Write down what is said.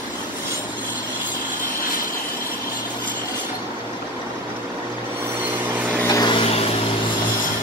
(no speech)